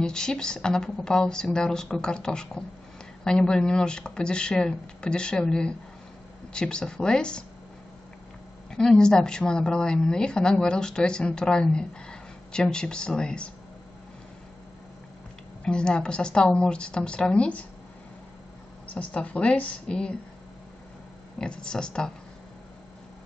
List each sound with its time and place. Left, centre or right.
0.0 s a woman's voice: centre
8.6 s a woman's voice: centre
15.6 s a woman's voice: centre
18.9 s a woman's voice: centre
21.4 s a woman's voice: centre